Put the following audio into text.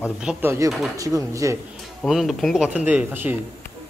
아, 무섭다. 얘 뭐 지금 이제 어느 정도 본 것 같은데 다시.